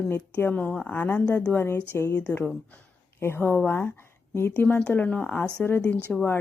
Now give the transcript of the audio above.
నిత్యము ఆనందధ్వని చేయుదురు. యెహోవా నీతిమంతులను ఆశీర్వదించువాడు.